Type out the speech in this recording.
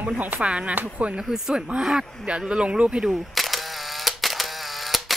บนท้องฟ้านะทุกคนก็คือสวยมาก เดี๋ยวจะลงรูปให้ดู